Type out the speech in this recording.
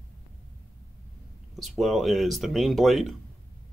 as well as the main blade.